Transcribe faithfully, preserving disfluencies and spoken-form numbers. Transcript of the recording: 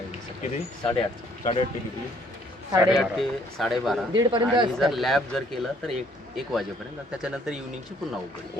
किती? साडेआठ. साडेआठ ते किती? साडेआठ ते साडेबारा. आणि जर दीडपर्यंत असतात. लॅब जर केलं तर एक एक वाजेपर्यंत, त्याच्यानंतर इव्हनिंगची पुन्हा ओपीडी.